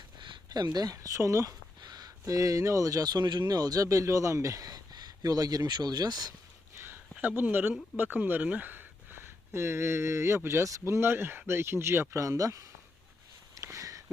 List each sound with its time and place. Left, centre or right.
0.2 s speech: right
1.8 s speech: right
7.2 s speech: right
13.6 s a sound: right